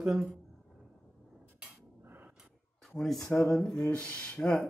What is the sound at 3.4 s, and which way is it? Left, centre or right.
Speech, centre.